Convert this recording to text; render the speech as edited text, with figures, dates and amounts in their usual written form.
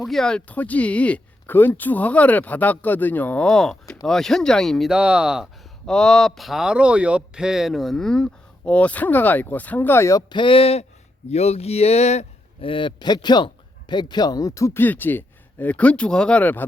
소개할 토지 건축 허가를 받았거든요. 현장입니다. 바로 옆에는 상가가 있고 상가 옆에 여기에 100평 두 필지 건축 허가를 받.